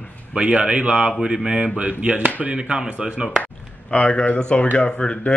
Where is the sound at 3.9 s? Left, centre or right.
Left.